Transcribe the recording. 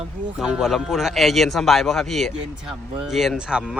หนองบัวลำพูนะครับแอร์เย็นสบายป่ะครับพี่ เย็นฉ่ำเวอร์ เย็นฉ่ำ